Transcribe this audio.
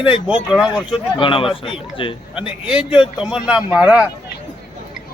નહીં, બહુ ઘણા વર્ષોથી તમન્ના ઘણા વર્ષો હતી. અને એ જ તમન્ના મારા.